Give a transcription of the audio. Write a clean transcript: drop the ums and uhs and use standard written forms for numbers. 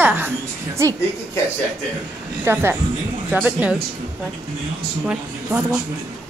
Zeke. He can catch that dude. Drop that. Drop it. No. Come on. Come on. You want the ball?